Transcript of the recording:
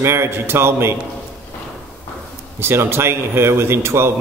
Marriage, he told me, he said, I'm taking her within 12